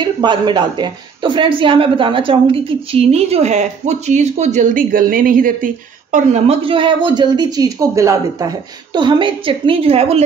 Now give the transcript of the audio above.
बाद में डालते हैं। तो फ्रेंड्स यहाँ मैं बताना चाहूँगी कि चीनी जो है वो चीज़ को जल्दी गलने नहीं देती और नमक जो है वो जल्दी चीज़ को गला देता है। तो हमें चटनी जो है वो।